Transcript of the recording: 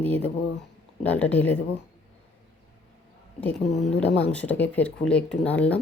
দিয়ে দেবো, ডালটা ঢেলে দেবো। দেখুন বন্ধুরা, মাংসটাকে ফের খুলে একটু নাড়লাম।